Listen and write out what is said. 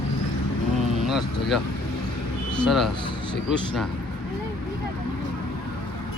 મસ્ત, જો, સરસ, શ્રી કૃષ્ણ.